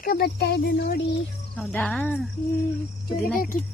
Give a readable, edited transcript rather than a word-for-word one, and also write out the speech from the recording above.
ಬರ್ತಾ ಇದೆ ನೋಡಿ. ಹೌದಾ? ಪುದೀನ.